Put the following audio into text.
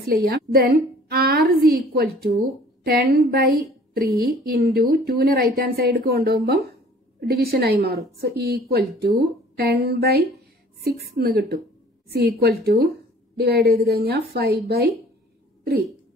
ചെയ്യാം. Then R is equal to 10 by 3 into ടുവിനെ right hand side കൊണ്ടുപോകുമ്പം ഡിവിഷനായി മാറും. So equal to 10 by 6 എന്ന് കിട്ടും. Equal to divide ചെയ്ത് കഴിഞ്ഞാൽ 5 by 3.